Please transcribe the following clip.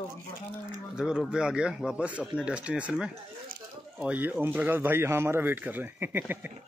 देखो रोपवे आ गया वापस अपने डेस्टिनेशन में, और ये ओम प्रकाश भाई यहाँ हमारा वेट कर रहे हैं।